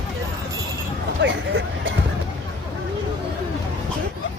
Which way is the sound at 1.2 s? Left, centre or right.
Right.